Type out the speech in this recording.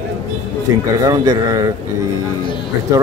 Se encargaron de restaurar.